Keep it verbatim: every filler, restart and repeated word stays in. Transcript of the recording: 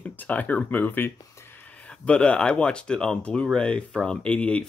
Entire movie. But uh, I watched it on Blu-ray from eighty-eight.